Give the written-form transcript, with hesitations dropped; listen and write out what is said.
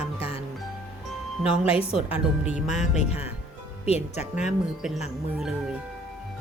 ำกัน น้องไลฟ์สดอารมณ์ดีมากเลยค่ะ เปลี่ยนจากหน้ามือเป็นหลังมือเลย